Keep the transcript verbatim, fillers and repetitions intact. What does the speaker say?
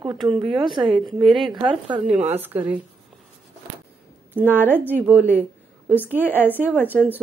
कुटुंबियों सहित मेरे घर पर निवास करे। नारद जी बोले, उसके ऐसे वचन।